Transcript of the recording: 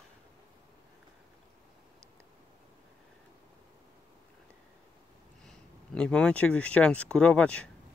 I w momencie, gdy chciałem skurować,